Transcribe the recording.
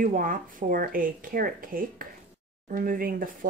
You want for a carrot cake. Removing the